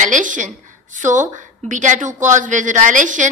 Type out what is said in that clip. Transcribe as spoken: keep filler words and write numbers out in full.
Dilation. So beta two cause vasodilation.